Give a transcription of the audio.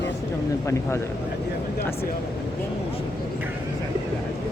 আছে, জমজম পানি খাওয়া যাবে। আছে।